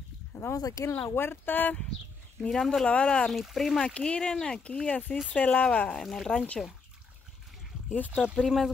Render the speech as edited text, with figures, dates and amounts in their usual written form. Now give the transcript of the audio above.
Andamos aquí en la huerta mirando lavar a mi prima Kiren. Aquí así se lava en el rancho. Y esta prima es